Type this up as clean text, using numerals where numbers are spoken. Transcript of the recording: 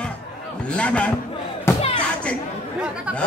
8 cacing.